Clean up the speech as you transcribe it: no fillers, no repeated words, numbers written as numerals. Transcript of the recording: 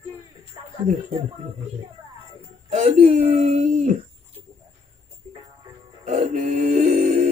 Aduh, aduh, aduh, aduh. Aduh. Aduh.